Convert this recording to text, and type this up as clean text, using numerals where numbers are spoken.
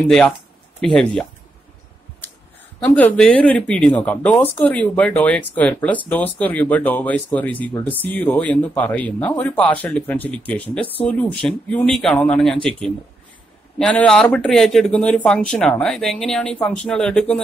എന്ത് ചെയ്യാം? ബിഹേവ് ചെയ്യാം. നമുക്ക് വേറൊരു PDE നോക്കാം. Dou square u by dou x square plus dou square u by dou y square is equal to 0 എന്ന് പറയുന്ന ഒരു പാർഷ്യൽ ഡിഫറൻഷ്യൽ ഇക്വേഷന്റെ സൊല്യൂഷൻ യൂണീക്ക് ആണോ എന്നാണ് ഞാൻ ചെക്ക് ചെയ്യുന്നത്. ഞാനൊരു ആർബിട്രറി ആയിട്ട് എടുക്കുന്ന ഒരു ഫംഗ്ഷൻ ആണ്. ഇത് എങ്ങനെയാണ് ഈ ഫംഗ്ഷനുകൾ എടുക്കുന്നത്?